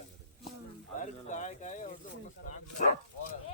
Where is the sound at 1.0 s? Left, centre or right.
Left.